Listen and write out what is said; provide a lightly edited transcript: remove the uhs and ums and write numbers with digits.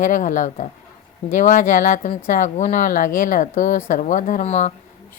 घालवता. जेव्हा ज्याला तुमचा गुण लागेल तो सर्व धर्म.